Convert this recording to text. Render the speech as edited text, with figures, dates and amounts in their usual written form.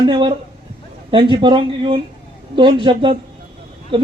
मान्यवर यांची परवानगी घेऊन दोन शब्दात.